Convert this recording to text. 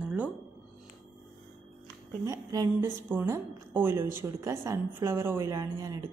പിന്നെ 2 spoon oil ഒഴിച്ച് കൊടുക്കുക. സൺഫ്ലവർ ഓയിലാണ് ഞാൻ എടുക്കുന്നത്.